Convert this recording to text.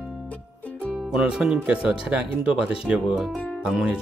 오늘 손님께서 차량 인도 받으시려고 방문해.